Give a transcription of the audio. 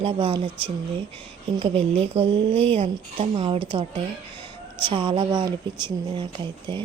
బాగా నచ్చింది. ఇంకా వెళ్ళే కొద్దీ అంతా మామిడి తోటే, చాలా బాగా అనిపించింది నాకైతే.